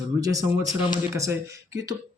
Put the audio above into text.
विजय संवत्सरामध्ये कसं आहे की तो.